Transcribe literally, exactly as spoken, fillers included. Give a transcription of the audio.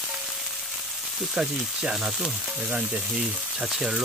끝까지 익지 않아도 얘가 이제 이 자체 열로.